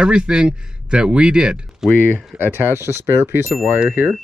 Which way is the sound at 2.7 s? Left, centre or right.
Right.